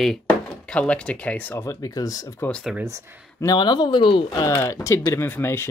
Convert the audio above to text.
Collector case of it, because of course there is. Now, another little tidbit of information.